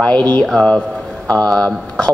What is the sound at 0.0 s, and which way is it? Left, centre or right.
Speech, left.